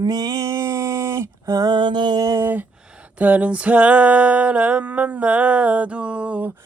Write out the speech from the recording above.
미안해. 다른 사람 만나도.